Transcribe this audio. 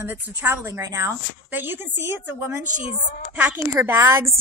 The midst of traveling right now. But you can see it's a woman. She's packing her bags.